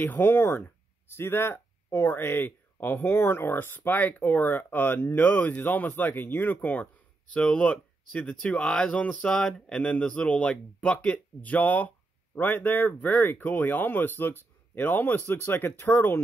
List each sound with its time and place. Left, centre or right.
0.0 s speech: left